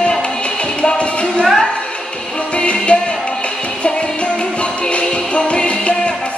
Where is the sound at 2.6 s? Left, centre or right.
Left.